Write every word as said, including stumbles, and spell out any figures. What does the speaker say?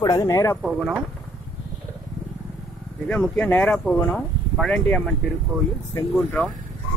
கூடாது, நேராக போகணும். மிக முக்கியம், நேராக போகணும். பழண்டி அம்மன் திருக்கோயில், செங்குன்றம்.